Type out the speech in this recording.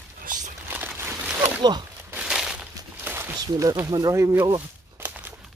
Allah. Bismillahirrahmanirrahim ya Allah.